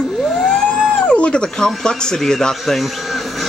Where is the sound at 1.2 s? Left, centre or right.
Left.